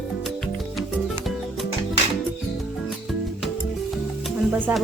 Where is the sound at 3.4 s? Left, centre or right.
Centre.